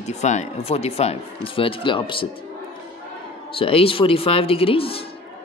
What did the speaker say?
45. It's vertically opposite. So A is 45 degrees.